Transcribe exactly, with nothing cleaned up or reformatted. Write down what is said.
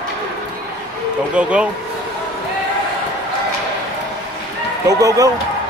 Go, go, go. Go, go, go.